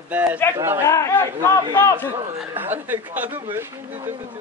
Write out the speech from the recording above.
Bestia.